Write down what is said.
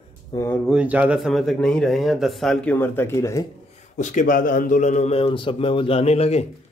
और वो ज़्यादा समय तक नहीं रहे हैं, 10 साल की उम्र तक ही रहे। उसके बाद आंदोलनों में उन सब में वो जाने लगे।